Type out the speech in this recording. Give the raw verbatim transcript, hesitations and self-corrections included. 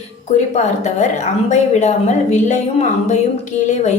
குறி பார்த்தவர் அம்பை விடாமல் வில்லையும் அம்பையும் கீழே.